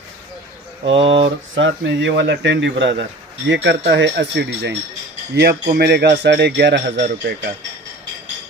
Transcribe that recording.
और साथ में ये वाला टेंडी ब्रदर, ये करता है 80 डिज़ाइन, ये आपको मिलेगा 11,500 रुपये का।